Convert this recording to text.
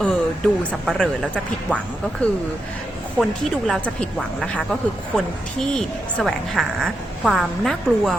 ดูสัปเหร่อแล้วจะผิดหวังก็คือ คนที่ดูแล้วจะผิดหวังนะคะ ก็คือคนที่แสวงหาความน่ากลัว